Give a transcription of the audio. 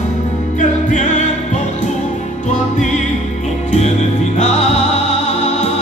Que el tiempo junto a ti no tiene final.